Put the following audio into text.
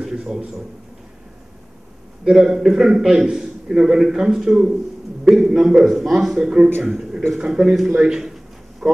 Industries also. There are different types. When it comes to big numbers, mass recruitment, it is companies like